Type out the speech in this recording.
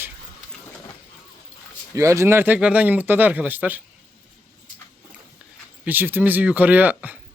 Güvercinler tekrardan yumurtladı arkadaşlar. Bir çiftimizi yukarıya.